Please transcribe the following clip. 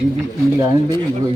ఇది ఈ ల్యాండ్.